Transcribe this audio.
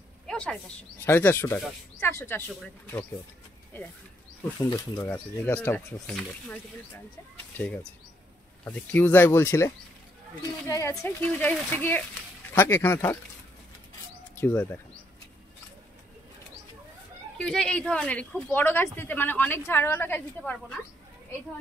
এও 450। 450 টাকা। 400 400 করে। ওকে ওকে। এই দেখো, খুব সুন্দর সুন্দর গাছ আছে, এই গাছটা খুব সুন্দর। মাল্টিপল ব্রাঞ্চে। ঠিক আছে। আচ্ছা, কিউজাই বলছিলে? কিউজাই আছে, কিউজাই হচ্ছে গিয়ে থাক, এখানে থাক, কিউজাই দেখান। কিউজাই এই ধরনেরই, খুব বড় গাছ দিতে মানে অনেক ঝাড়ওয়ালা গাছ দিতে পারবো না, এই ধরনের।